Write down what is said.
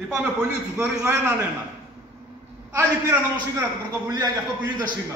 Λυπάμαι πολύ, τους γνωρίζω έναν έναν. Άλλοι πήραν όμως σήμερα την πρωτοβουλία για αυτό που γίνεται σήμερα.